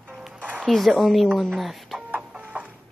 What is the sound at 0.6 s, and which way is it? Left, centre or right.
Speech, centre.